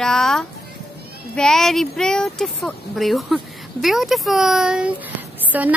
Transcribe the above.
Very beautiful, beautiful. So.